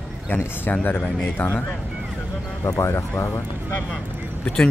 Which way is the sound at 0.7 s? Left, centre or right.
Left.